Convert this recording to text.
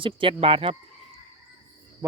17 บาทครับ